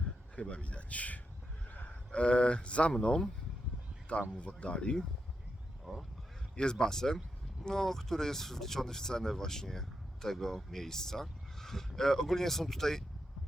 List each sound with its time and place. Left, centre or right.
0.3 s speech: left
1.7 s a sound: left
2.1 s speech: left
4.4 s speech: left
5.8 s speech: centre
6.6 s speech: centre